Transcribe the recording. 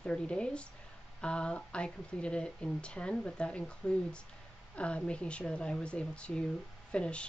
30 days. I completed it in 10, but that includes making sure that I was able to finish.